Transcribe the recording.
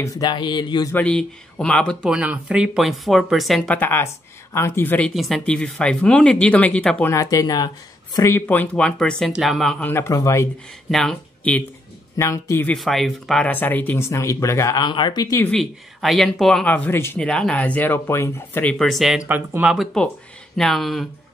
Dahil usually umabot po ng 3.4% pataas ang TV ratings ng TV5. Ngunit dito makita po natin na 3.1% lamang ang na-provide ng TV5 para sa ratings ng Eat Bulaga. Ang RPTV, ayan po ang average nila na 0.3%. Pag umabot po ng